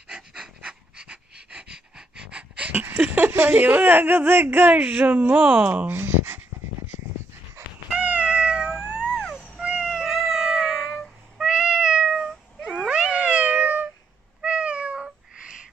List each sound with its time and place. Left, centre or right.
0.1 s pant: centre; by 3.3 s right
3.3 s speech: right; by 5.7 s centre
5.7 s a sound: right
7.9 s cat: right
9.0 s a sound: centre
9.6 s cat: centre
11.3 s meow: centre
12.7 s cat: centre